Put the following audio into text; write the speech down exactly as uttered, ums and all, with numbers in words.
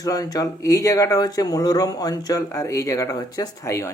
অঞ্চল, এই জায়গাটা হচ্ছে মনোরম অঞ্চল, আর এই জায়গাটা হচ্ছে স্থায়ী অঞ্চল।